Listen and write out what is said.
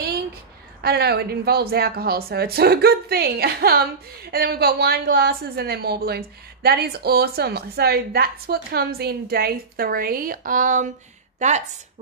I don't know, it involves alcohol, so it's a good thing. And then we've got wine glasses and then more balloons. That is awesome. So that's what comes in day 3. That's